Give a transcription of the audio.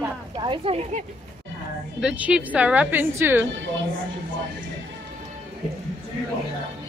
The Chiefs are rapping too.